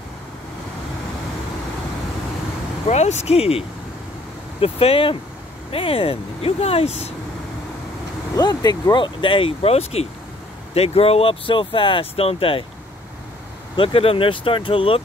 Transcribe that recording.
Broski, the fam, man, you guys, look, they grow, hey, broski, they grow up so fast, don't they? Look at them, they're starting to look